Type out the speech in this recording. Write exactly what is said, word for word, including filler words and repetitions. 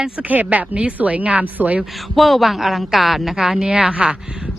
Landscape แบบนี้สวยงามสวยเวอร์วังอลังการนะคะเนี่ยค่ะ